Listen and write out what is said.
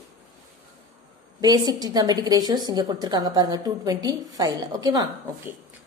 Basic trigonometric ratios இங்க கொடுத்துருக்காங்க பாருங்க 225ல. ஓகேவா? ஓகே.